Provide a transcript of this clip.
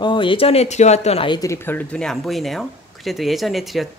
예전에 들여왔던 아이들이 별로 눈에 안 보이네요. 그래도 예전에